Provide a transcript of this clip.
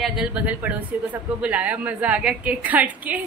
अगल बगल पड़ोसियों को सबको बुलाया, मजा आ गया केक काट के।